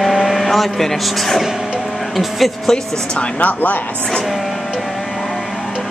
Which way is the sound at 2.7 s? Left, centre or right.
Left.